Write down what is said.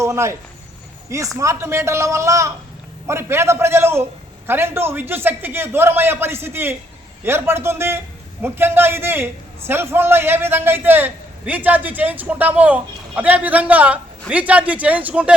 ఉన్నాయి. ఈ స్మార్ట్ మీటర్ల వల్ల మరి పేద ప్రజలు కరెంటు విద్యుత్ శక్తికి దూరమయ్యే పరిస్థితి ఏర్పడుతుంది. ముఖ్యంగా ఇది సెల్ ఫోన్లో ఏ విధంగా అయితే రీఛార్జి చేయించుకుంటామో అదే విధంగా రీఛార్జి చేయించుకుంటే.